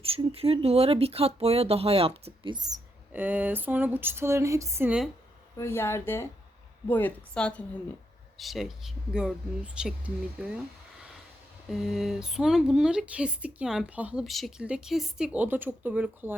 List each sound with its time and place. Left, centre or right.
0.0 s speech: right; by 5.0 s centre
5.5 s speech: centre
11.7 s speech: centre